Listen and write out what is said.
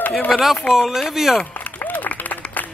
Give it up for Olivia.